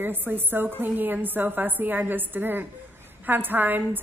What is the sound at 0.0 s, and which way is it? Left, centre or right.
A woman's voice, right.